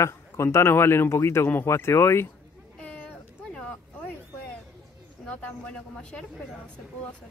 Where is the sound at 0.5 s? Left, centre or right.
Left.